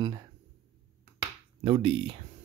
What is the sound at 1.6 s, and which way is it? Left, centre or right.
Speech, right.